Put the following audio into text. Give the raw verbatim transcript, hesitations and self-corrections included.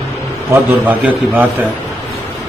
बहुत दुर्भाग्य की बात है।